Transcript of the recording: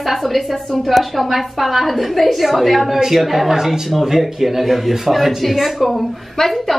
Sobre esse assunto, eu acho que é o mais falado desde ontem à noite. Não tinha como a gente não vir aqui, né, Gabi, falar disso. Não tinha como. Mas então,